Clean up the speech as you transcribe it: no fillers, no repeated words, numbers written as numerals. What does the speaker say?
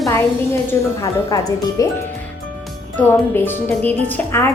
বাইন্ডিংয়ের জন্য ভালো কাজে দিবে। তো আমি বেসনটা দিয়ে দিচ্ছি। আর